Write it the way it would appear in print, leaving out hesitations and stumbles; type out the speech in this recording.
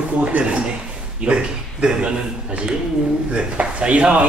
네. 이렇게. 네. 그러면은 다시. 네. 자, 이 상황이.